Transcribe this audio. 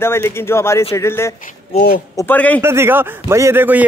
भाई, लेकिन जो हमारी सैडल है वो ऊपर गई। तो दिखाओ भाई, ये देखो ये।